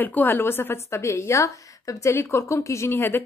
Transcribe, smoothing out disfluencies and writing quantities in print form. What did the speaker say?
كنستهلكوها الوصفات الطبيعية، فبالتالي الكركم كيجيني هذاك.